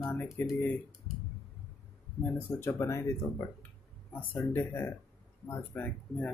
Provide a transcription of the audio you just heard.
बनाने के लिए मैंने सोचा बना ही देता हूँ, बट आज संडे है, आज मैं।